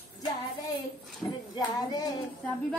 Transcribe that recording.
ଯା ରେ, ଆରେ ଯା ରେ। ଚାବି।